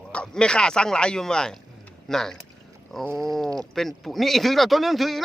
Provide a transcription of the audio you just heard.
แม่ค้าสั่งหลายอยู่ว่า น่ะ โอ้ เป็นปู นี่ถือแล้วตัวหนึ่ง ถืออีกแล